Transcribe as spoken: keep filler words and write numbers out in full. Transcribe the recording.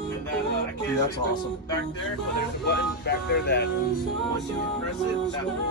And that, uh, I can't Dude, that's awesome. Back there, so there's a button back there that once you press it, that